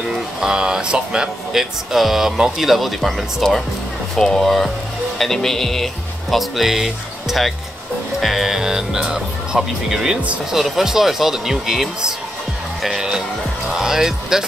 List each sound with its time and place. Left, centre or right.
0.1 s speech: centre